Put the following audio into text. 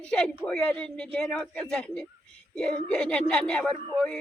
చనిపోయారండి. నేను ఒక్కదాన్ని ఏం చేయనండి, నన్ను ఎవరు పోయి.